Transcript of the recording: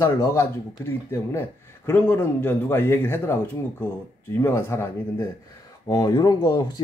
넣어가지고 그리기 때문에 그런 거는 이제 누가 얘기를 하더라고. 중국 그 유명한 사람이. 근데 이런 거 혹시.